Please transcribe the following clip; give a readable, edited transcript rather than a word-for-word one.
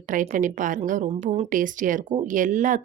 Try பண்ணி பாருங்கள், ரொம்பவும் டேஸ்டியாக இருக்கும். எல்லா.